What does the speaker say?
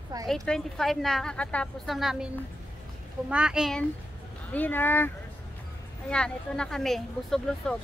8:25 na, kakatapos lang namin kumain, dinner. Ayan, ito na kami, busog-lusog.